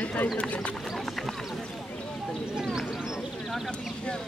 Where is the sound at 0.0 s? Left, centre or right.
Left.